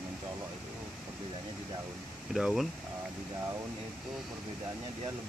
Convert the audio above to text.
Mencolok itu perbedaannya di daun. Daun? Di daun itu perbedaannya dia.